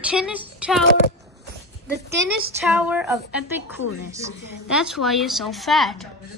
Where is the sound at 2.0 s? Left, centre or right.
Centre.